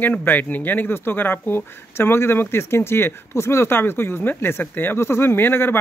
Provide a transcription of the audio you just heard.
And brightening, यानी कि दोस्तों अगर आपको चमकती दमकती स्किन चाहिए तो उसमें दोस्तों आप इसको यूज़ में ले सकते हैं। अब दोस्तों इसमें मेन अगर